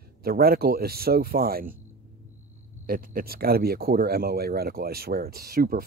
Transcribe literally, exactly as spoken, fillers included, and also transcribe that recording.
The reticle is so fine. It, it's gotta be a quarter M O A reticle, I swear. It's super